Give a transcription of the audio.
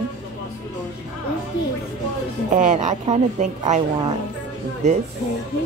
And I kind of think I want this.